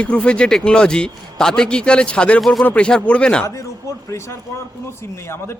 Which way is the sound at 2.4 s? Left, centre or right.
Centre.